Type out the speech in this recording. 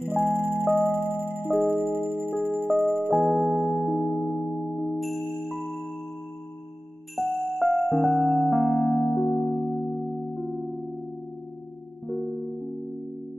(no speech)